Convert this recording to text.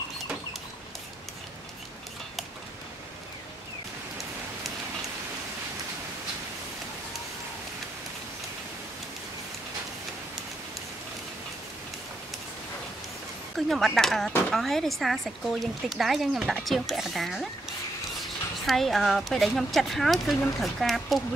គឺខ្ញុំអត់ដាក់ទាំងអស់ទេដោយសារសាច់គោយើងតិចដែរយើងខ្ញុំដាក់ជាងពាក់កណ្ដាលណាហើយពេលដែលខ្ញុំចិតហើយគឺខ្ញុំត្រូវការពុះ។